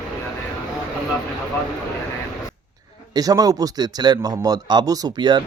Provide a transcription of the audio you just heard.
করিয়া নেন, আল্লাহ আপনি হেফাজত করিয়া নেন। এ সময় উপস্থিত ছিলেন মোহাম্মদ আবু সুফিয়ান।